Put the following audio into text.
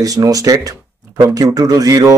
Is no state. From Q2 to 0,